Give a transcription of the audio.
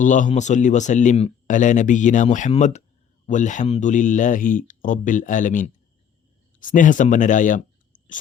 അല്ലാഹുമ്മ സ്വല്ലി വസല്ലിം അലാ നബിയ്യിന മുഹമ്മദ് വൽഹംദുലില്ലാഹി റബ്ബിൽ ആലമീൻ. സ്നേഹസമ്പന്നരായ